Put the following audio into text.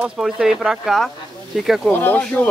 Os paulistas vêm pra cá, fica com mó.